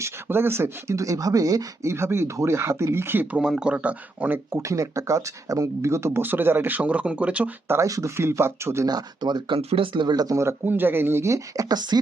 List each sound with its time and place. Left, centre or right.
0.0 s speech: right
3.6 s speech: centre
4.5 s speech: right; by 7.5 s centre
7.7 s speech: right
8.9 s speech: right
10.7 s speech: right
11.7 s speech: right